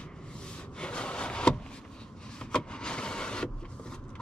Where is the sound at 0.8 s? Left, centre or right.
Left.